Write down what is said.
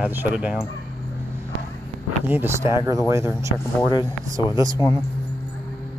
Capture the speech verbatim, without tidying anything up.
I had to shut it down. You need to stagger the way they're checkerboarded. So with this one,